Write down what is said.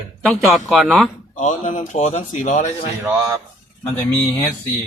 ต้องจอดก่อนเนาะ อ๋อ นั่นมันโปรทั้งสี่ล้อเลยใช่ไหม สี่ล้อครับ มันจะมี H4